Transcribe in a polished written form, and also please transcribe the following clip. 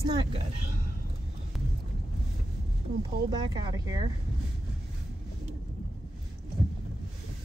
Not good. We'll pull back out of here.